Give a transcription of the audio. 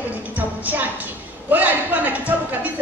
Kwenye kitabu chake. Kwa hiyo alikuwa na kitabu kabisa.